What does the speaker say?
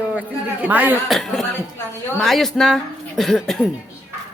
Maayos. Maayos na.